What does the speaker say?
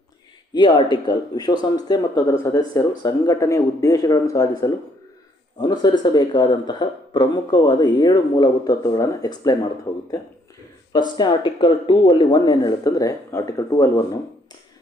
ಈ ಆರ್ಟಿಕಲ್ ವಿಶ್ವಸಂಸ್ಥೆ ಮತ್ತು ಅದರ ಸದಸ್ಯರು ಸಂಘಟನೆಯ ಉದ್ದೇಶಗಳನ್ನು ಸಾಧಿಸಲು ಅನುಸರಿಸಬೇಕಾದಂತಹ ಪ್ರಮುಖವಾದ ಏಳು ಮೂಲಭೂತ ತತ್ವಗಳನ್ನು ಎಕ್ಸ್ಪ್ಲೈನ್ ಮಾಡ್ತಾ ಹೋಗುತ್ತೆ. ಫಸ್ಟ್ನೇ ಆರ್ಟಿಕಲ್ 2 ಅಲ್ಲಿ 1 ಏನು ಹೇಳುತ್ತಂದರೆ, ಆರ್ಟಿಕಲ್ 2 ಅಲ್ಲಿ 1.